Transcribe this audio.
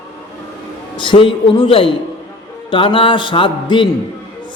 সেই অনুযায়ী টানা 7 দিন।